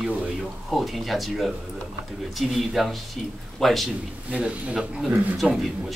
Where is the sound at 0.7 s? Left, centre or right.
Centre.